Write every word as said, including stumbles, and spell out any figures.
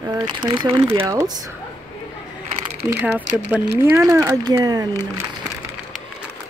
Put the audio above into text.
Uh, twenty-seven riyals. We have the banana again.